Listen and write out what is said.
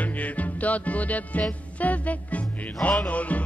Dort, wo der Pfeffer wächst. In Honolulu.